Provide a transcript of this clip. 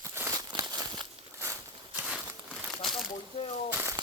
잠깐 모이세요.